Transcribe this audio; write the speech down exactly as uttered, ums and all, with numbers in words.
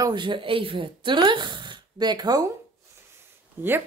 Ze even terug. Back home. Yep.